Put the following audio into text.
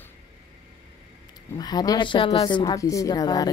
Waxaa dhici karta sawirkiisa inaad.